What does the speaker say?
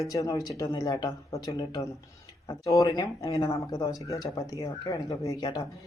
ഒന്നും ഒഴിച്ചിട്ടൊന്നുമില്ല കേട്ടോ, കൊച്ചുള്ളി ഇട്ടൊന്നും. അത് ചോറിനും ഇങ്ങനെ നമുക്ക് ദോശയ്ക്കോ ചപ്പാത്തിക്കോ ഒക്കെ വേണമെങ്കിൽ ഉപയോഗിക്കാം കേട്ടോ.